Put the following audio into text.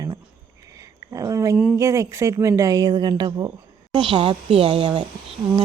ഭയങ്കര എക്സൈറ്റ്മെന്റായി അത് കണ്ടപ്പോൾ. ഹാപ്പിയായി അവൻ. അങ്ങനെ.